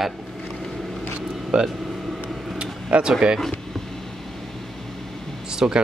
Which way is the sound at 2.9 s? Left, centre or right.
Right.